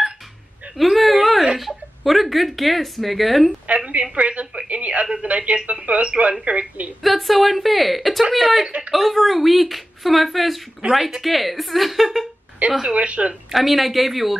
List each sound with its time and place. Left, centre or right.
0.9 s a sound: centre
1.6 s speech: centre
3.6 s a woman's voice: right
7.0 s speech: centre
8.6 s a woman's voice: right
8.9 s speech: centre
12.6 s a woman's voice: right
13.5 s speech: centre